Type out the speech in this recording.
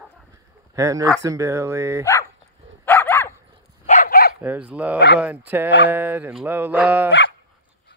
Hendrix and Billy. There's Loba and Ted and Lola.